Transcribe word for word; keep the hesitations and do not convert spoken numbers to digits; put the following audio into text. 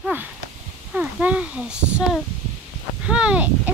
Ah, ah, that is so high.